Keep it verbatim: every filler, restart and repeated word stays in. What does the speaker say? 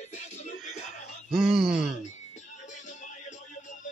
Hmm.